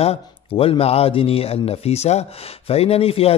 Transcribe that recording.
والمعادن النفيسة. فإنني في